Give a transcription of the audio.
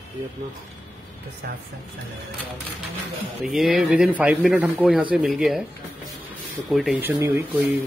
ये अपना तो साफ साफ सा लग रहा है। तो ये with in 5 minute हमको यहाँ से मिल गया है, तो कोई टेंशन नहीं हुई, कोई।